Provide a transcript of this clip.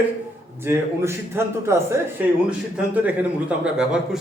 যে অনুসিদ্ধান্তটা আছে সেই অনুসিদ্ধান্তটা এখানে মূলত আমরা ব্যবহার করছি।